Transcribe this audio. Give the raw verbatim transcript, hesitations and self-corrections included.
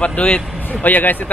Dapat duit. Oh ya guys, kita